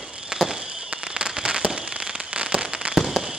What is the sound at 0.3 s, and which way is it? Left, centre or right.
Fireworks, right.